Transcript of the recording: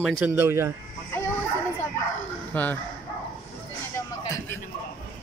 Mansion daw siya. Ay, oo, sinasabi ko. Ha? Gusto niya daw magkaroon din ng